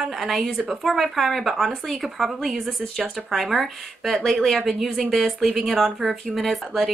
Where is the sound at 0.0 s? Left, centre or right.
Centre.